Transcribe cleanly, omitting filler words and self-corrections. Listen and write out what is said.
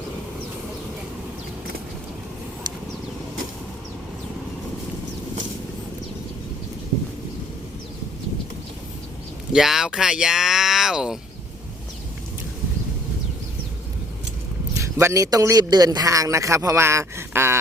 ยาวค่ะยาว วันนี้ต้องรีบเดินทางนะคะ เพราะว่า